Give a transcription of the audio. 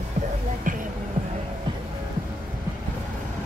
Felt like.